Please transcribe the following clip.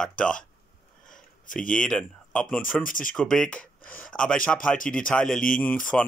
Für jeden. Ob nun 50 Kubik, aber ich habe halt hier die Teile liegen von